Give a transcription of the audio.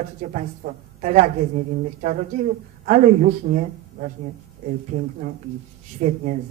Zobaczycie Państwo Pelagię z Niewinnych Czarodziejów, ale już nie właśnie piękną i świetnie.